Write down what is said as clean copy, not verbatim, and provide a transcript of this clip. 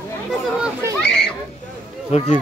There's a little thing. Looking.